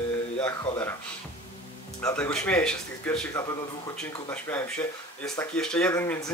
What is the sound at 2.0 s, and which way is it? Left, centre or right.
A man's voice, centre.